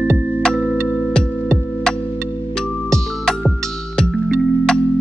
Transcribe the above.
(no speech)